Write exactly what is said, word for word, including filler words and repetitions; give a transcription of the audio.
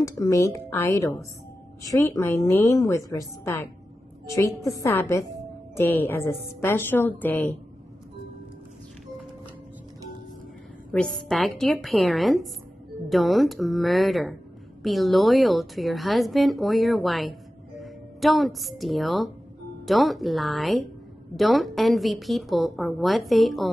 Make idols. Treat my name with respect. Treat the Sabbath day as a special day. Respect your parents. Don't murder. Be loyal to your husband or your wife. Don't steal. Don't lie. Don't envy people or what they own.